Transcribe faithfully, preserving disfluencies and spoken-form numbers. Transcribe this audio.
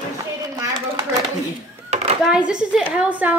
Shaded my eyebrow correctly. Guys, this is it, Hell Sound.